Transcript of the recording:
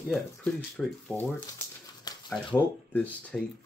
Yeah, pretty straightforward. I hope this tape